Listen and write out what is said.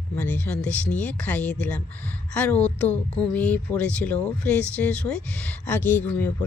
মানে সন্দেশ নিয়ে খাইয়ে দিলাম। আর ও তো ঘুমিয়েই পড়েছিল, ও ফ্রেশ ট্রেশ হয়ে আগেই ঘুমিয়ে পড়ে।